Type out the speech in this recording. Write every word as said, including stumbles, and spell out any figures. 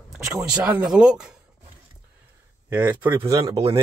Let's go inside and have a look. Yeah, it's pretty presentable in here.